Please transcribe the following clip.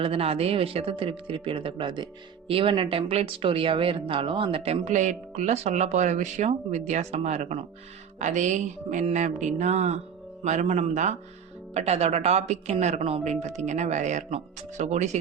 எழுதின அதே விஷயத்த திருப்பி திருப்பி எழுதக்கூடாது. ஈவன் டெம்ப்ளேட் ஸ்டோரியாகவே இருந்தாலும் அந்த டெம்ப்ளேட்குள்ளே சொல்ல போகிற விஷயம் வித்தியாசமாக இருக்கணும். அதே என்ன அப்படின்னா மறுமணம் தான், பட் அதோட டாபிக் என்ன இருக்கணும் அப்படின்னு பார்த்தீங்கன்னா வேறையாக இருக்கணும். ஸோ கூடி.